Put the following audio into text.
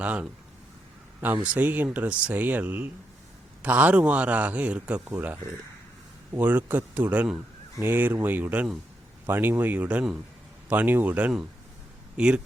நாம் செய்கின்ற செயல் தாறுமாறாக இருக்கக்கூடாது. ஒழுக்கத்துடன், நேர்மையுடன், பணிமையுடன், பணிவுடன் இருக்க.